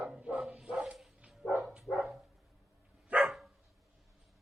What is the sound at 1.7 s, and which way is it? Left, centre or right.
Dog, centre.